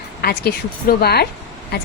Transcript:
আজকে শুক্রবার।